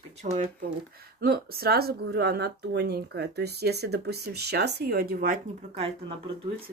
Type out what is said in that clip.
Человек-паук. Ну, сразу говорю, она тоненькая. То есть, если, допустим, сейчас ее одевать не прокатит, она продуется.